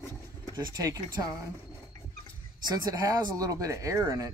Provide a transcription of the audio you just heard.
Just take your time. Since it has a little bit of air in it,